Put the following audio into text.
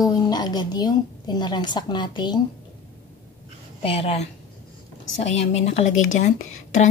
Na agad yung tinransact nating pera. So, ayan, may nakalagay dyan.